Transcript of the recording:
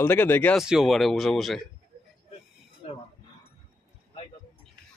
থেকে দেখে আসছি ওপারে বসে বসে।